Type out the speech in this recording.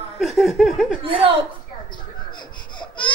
Yer.